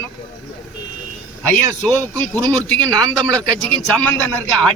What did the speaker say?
ஐயா சோவுக்கும் குருமூர்த்திக்கும் நாம் தமிழர் கட்சிக்கும் சம்பந்தம் இருக்கு.